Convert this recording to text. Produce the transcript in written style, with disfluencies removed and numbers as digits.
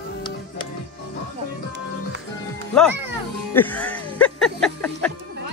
ल।